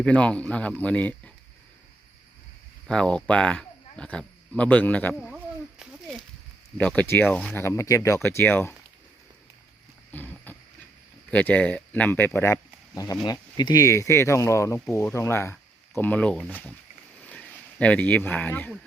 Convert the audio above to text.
พี่น้องนะครับมื้อนี้ พาออกป่านะครับ มาเบิ่งนะครับ ดอกกระเจียวนะครับ มาเก็บดอกกระเจียว เพื่อจะนำไปประดับนะครับพิธีเททองหล่อหลวงปู่ทองหล่ากรมโลนะครับ ในวันที่25เนี่ย